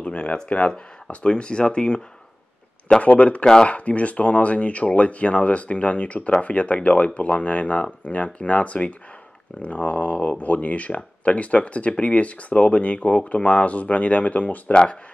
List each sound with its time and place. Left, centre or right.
0.0 s a sound: left
0.5 s speech: left
3.0 s speech: left
14.7 s speech: left